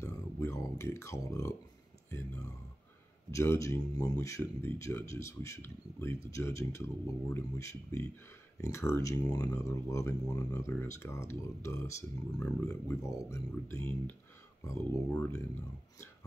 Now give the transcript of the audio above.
We all get caught up in judging when we shouldn't be judges. We should leave the judging to the Lord, and we should be encouraging one another, loving one another as God loved us, and remember that we've all been redeemed by the Lord. And